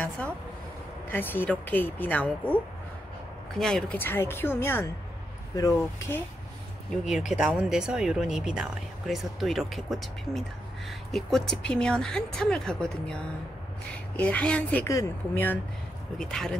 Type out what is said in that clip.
나서 다시 이렇게 잎이 나오고, 그냥 이렇게 잘 키우면 이렇게 여기 이렇게 나온 데서 이런 잎이 나와요. 그래서 또 이렇게 꽃이 핍니다. 이 꽃이 피면 한참을 가거든요. 이 하얀색은 보면 여기 다른